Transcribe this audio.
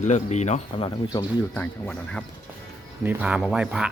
เลิกดีเนาะสำหรับท่านผู้ชมที่อยู่ต่างจังหวัดนะครับ นี่พามาไหว้พระ